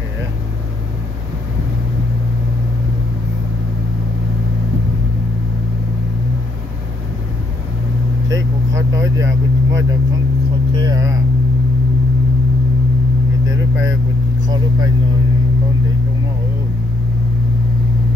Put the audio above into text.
Thế cũng khó tới giờ cũng chúng ta không khó thế à. Người ta lúc bay cũng khó lúc bay rồi con để trong nó.